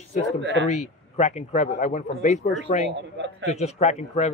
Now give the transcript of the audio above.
System 3 crack and crevice. I went from baseboard spraying to just crack and crevice.